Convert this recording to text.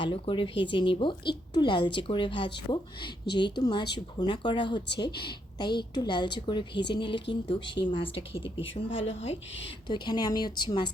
ভালো করে ভেজে নিব, একটু লালচে করে ভাজবো। যেহেতু মাছ ভুনা করা হচ্ছে তাই একটু লালচে করে ভেজে নিলে কিন্তু সেই মাছটা খেতে ভীষণ ভালো হয়। তো এখানে আমি হচ্ছে মাছ।